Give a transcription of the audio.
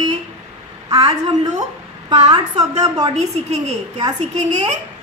आज हम लोग parts of the body सीखेंगे। क्या सीखेंगे?